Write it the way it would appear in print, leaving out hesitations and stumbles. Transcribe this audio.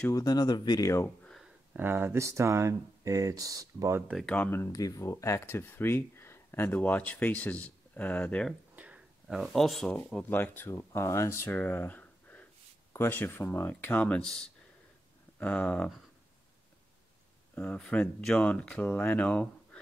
With another video. This time it's about the Garmin Vivoactive 3 and the watch faces there. Also, I would like to answer a question from my comments. Friend John Calano.